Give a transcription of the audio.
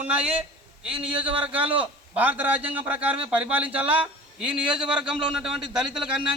ఉన్నాయి. ఈ నియోజకవర్గాలు భారత రాజ్యాంగం ప్రకారమే పరిపాలించాలా. ఈ నియోజకవర్గంలో ఉన్నటువంటి దళితులకు అన్యాయం.